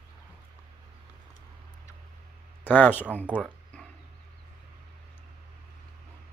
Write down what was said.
Täys on kuule.